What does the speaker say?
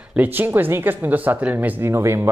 Le 5 sneakers più indossate nel mese di novembre.